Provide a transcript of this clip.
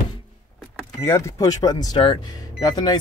You got the push button start, you got the nice